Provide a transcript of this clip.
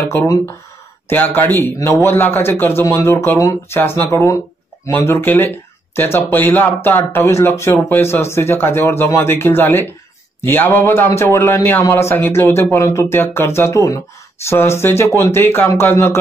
करून त्या काळी 90 लाखाचे कर्ज मंजूर करून शासनाकडून मंजूर केले. त्याचा पहिला हप्ता 28 लक्ष रुपये संस्थेच्या खात्यावर जमा देखील झाले. याबाबत आमच्या वडिलांनी आम्हाला सांगितले होते, परंतु त्या कर्जातून संस्थेचे कोणतेही कामकाज न.